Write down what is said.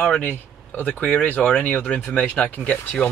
Are any other queries or any other information I can get to you on